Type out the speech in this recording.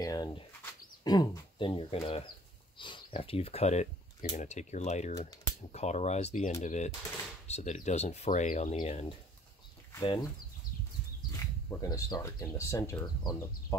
And then you're gonna, after you've cut it, you're gonna take your lighter and cauterize the end of it so that it doesn't fray on the end. Then we're gonna start in the center on the